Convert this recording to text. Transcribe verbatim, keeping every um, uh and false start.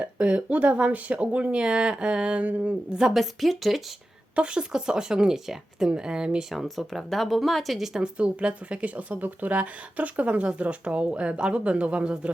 Uda Wam się ogólnie zabezpieczyć to wszystko, co osiągniecie w tym miesiącu, prawda? Bo macie gdzieś tam z tyłu pleców jakieś osoby, które troszkę Wam zazdroszczą albo będą Wam zazdrościć.